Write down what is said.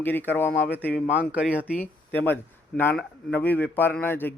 કામગીરી કરવામાં આવે તેવી માંગ કરી હતી. તેમજ નાના નવી વેપારના જગ્યા.